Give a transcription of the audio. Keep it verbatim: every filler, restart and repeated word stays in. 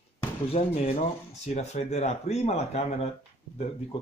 Così almeno si raffredderà prima la camera di cottura.